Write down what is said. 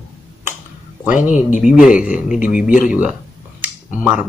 Pokoknya ini di bibir ya guys ya. Ini di bibir juga memar.